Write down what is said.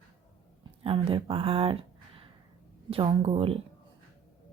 আমাদের পাহাড়, জঙ্গল।